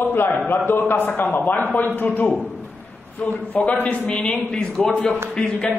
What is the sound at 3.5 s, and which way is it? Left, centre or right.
Speech, left.